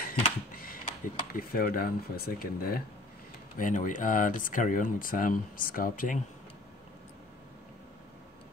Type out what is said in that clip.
It fell down for a second there. But anyway, let's carry on with some sculpting.